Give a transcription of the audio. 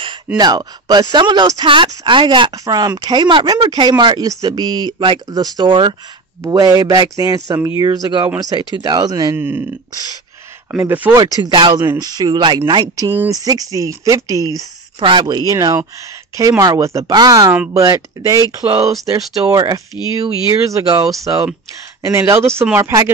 No, but some of those tops I got from Kmart. Remember Kmart used to be like the store way back then, some years ago. I want to say 2000 and I mean before 2000, shoot, like 1960, 50s probably, you know. Kmart was the bomb, but they closed their store a few years ago. So, and then those are some more packages.